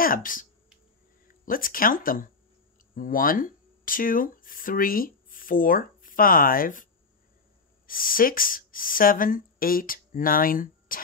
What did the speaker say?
Tabs. Let's count them. 1, 2, 3, 4, 5, 6, 7, 8, 9,